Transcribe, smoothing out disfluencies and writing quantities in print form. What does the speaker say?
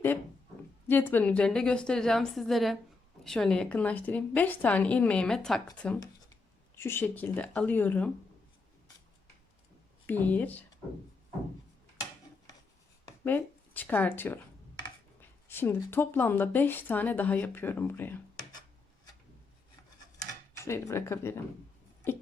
De cetvelin üzerinde göstereceğim sizlere. Şöyle yakınlaştırayım. 5 tane ilmeğime taktım. Şu şekilde alıyorum. 1 ve çıkartıyorum. Şimdi toplamda 5 tane daha yapıyorum buraya. Şurayı bırakabilirim.